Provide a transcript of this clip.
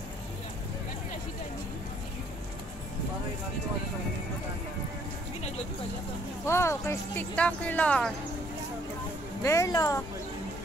Wow, kay spectacular. Belo.